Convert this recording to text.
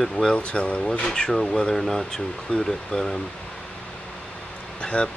Whaletail. I wasn't sure whether or not to include it, but I'm happy.